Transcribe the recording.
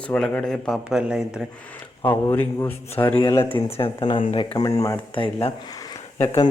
ಒಳಗಡೆ ಪಾಪ ಎಲ್ಲ ಇದ್ದರೆ ಅವರಿಗೂ ಸರಿ ಎಲ್ಲ ತಿನ್ನಿಸಿ ಅಂತ ನಾನು ರೆಕಮೆಂಡ್ ಮಾಡ್ತಾ ಇಲ್ಲ. ಯಾಕಂದರೆ.